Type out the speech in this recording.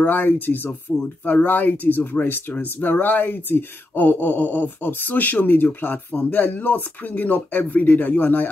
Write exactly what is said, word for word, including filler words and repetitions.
Varieties of food, varieties of restaurants, variety of, of, of, of social media platform. There are lots springing up every day that you and I